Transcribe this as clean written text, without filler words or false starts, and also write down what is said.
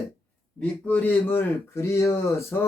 밑그림을 그려서.